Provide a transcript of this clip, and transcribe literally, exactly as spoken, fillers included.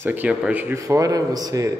Isso aqui é a parte de fora, você